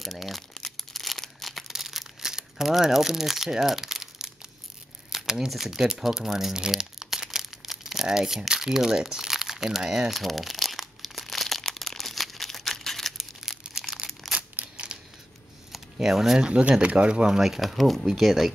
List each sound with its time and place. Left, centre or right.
0.0 s speech: centre
0.7 s a sound: centre
1.7 s crumpling: centre
5.1 s shuffling cards: centre
5.5 s speech: centre
6.7 s crumpling: centre
13.2 s crumpling: centre
14.2 s a sound: centre
15.7 s a sound: centre
16.3 s speech: right
17.4 s speech: centre